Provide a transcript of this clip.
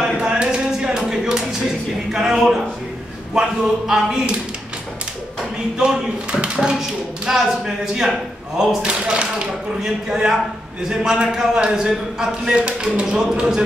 Verdadera esencia de lo que yo quise significar ahora. Cuando a mí, Migdonio, Lucho, Blas me decían: oh, usted va a jugar corriente allá, ese man acaba de ser atleta con nosotros, ese